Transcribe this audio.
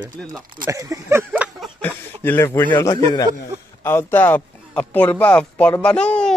ယလဲၤပှ့ၤန့ၢ်အလီၢ်ခံနၤ, အတၢ်အပိာ်တဘၣ်ပီတဘၣ်နီ